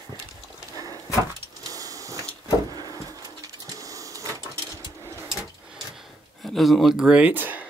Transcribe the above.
That doesn't look great.